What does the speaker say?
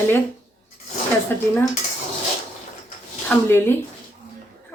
आलेत, त्यासाठी ना थांबलेली.